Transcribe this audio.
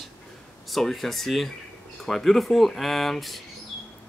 So you can see, quite beautiful, and